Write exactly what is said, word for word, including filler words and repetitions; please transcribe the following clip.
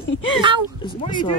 Ow! What are you doing?